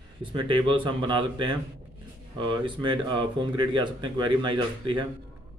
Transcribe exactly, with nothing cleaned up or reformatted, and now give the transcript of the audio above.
इसमें टेबल्स हम बना सकते हैं, इसमें फॉर्म क्रिएट किया जा सकते हैं, क्वेरी बनाई जा सकती है।